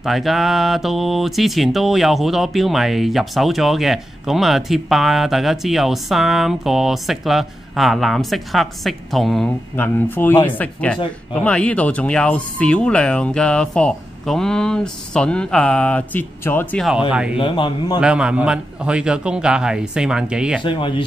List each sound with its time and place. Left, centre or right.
0.0 s mantra: centre
10.4 s speech: centre
11.3 s mantra: centre
17.4 s speech: left
18.0 s mantra: centre
20.6 s speech: left